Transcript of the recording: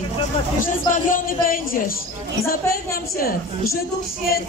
Że zbawiony będziesz. Zapewniam cię, że Duch Święty.